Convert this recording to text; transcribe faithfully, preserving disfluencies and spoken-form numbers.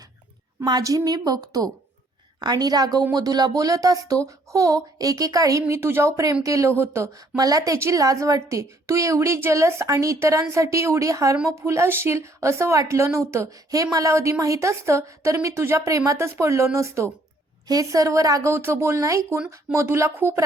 माझी मी बघतो. आणि राघव मधूला बोलत असतो, हो, एकेकाळी मी तुझ्यावर प्रेम केलं होतं, मला त्याची लाज वाटते. तू एवढी जलस आणि इतरांसाठी एवढी हार्मफुल असशील असं वाटलं नव्हतं. हे मला आधी माहीत असतं तर मी तुझ्या प्रेमातच पडलो नसतो. हे सर्व राघवचं बोलणं ऐकून मधूला खूप.